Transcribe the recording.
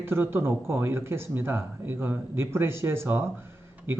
로 또 놓고 이렇게 했습니다. 이거 refresh해서.